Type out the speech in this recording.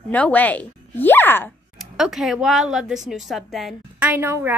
No way. Yeah. Okay, well, I love this new sub then. I know, right?